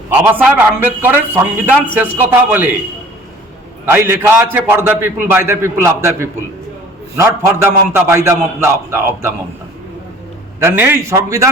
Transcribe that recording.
বাবা সাহেব আম্বেদকরের সংবিধান শেষ কথা বলে, তাই লেখা আছে for the people, by the people, of the people, not for the Mamata, by the Mamata, of the Mamata. এটা নেই সংবিধান।